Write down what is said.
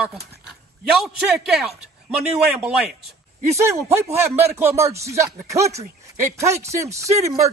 Y'all check out my new ambulance. You see, when people have medical emergencies out in the country, it takes them city